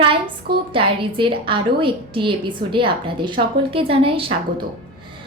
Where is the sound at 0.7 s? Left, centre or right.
Centre.